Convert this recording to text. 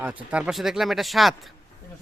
আচ্ছা, তার পাশে দেখলাম এটা 7।